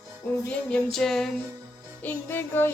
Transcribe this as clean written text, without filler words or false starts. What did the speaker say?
Uwielbiam cię i gdy go